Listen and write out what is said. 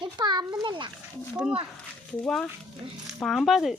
പാമ്പെന്നല്ല. പൂവാ, പാമ്പാത്.